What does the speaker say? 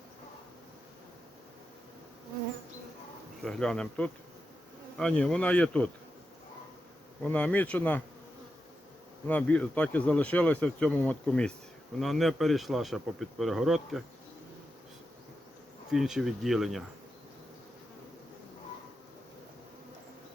Ще глянемо тут. А ні, вона є тут. Вона мічена. Вона так і залишилася в цьому маткомісці. Вона не перейшла ще попід перегородки в інші відділення.